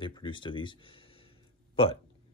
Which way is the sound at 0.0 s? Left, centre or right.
Centre.